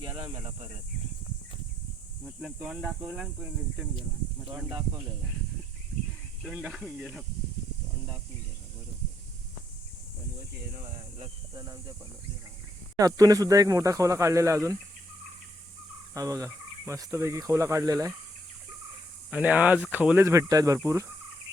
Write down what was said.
गेला मला परत. मतलब तोंड दाखवला आणि पण रिटर्न गेला. तोंड दाखवलेला. तोंड दाखवून गेला. तोंड दाखवून गेला, बरोबर. पनवती आहे ना, लक्षात आमच्या पनवती. अत्तूने सुद्धा एक मोठा खवला काढलेला आहे अजून. हा बघा, मस्तपैकी खवला काढलेला आहे आणि आज खवलेच भेटत आहेत भरपूर.